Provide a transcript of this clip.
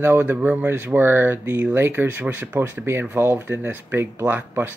Though the rumors were the Lakers were supposed to be involved in this big blockbuster.